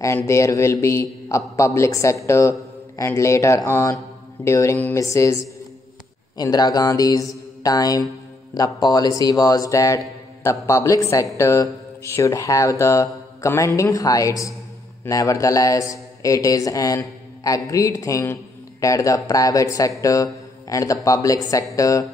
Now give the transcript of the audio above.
And there will be a public sector. And later on, during Mrs. Indira Gandhi's time, the policy was that the public sector should have the commanding heights. Nevertheless, it is an agreed thing that the private sector and the public sector